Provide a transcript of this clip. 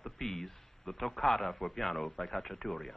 The piece, the Toccata for piano by Khachaturian.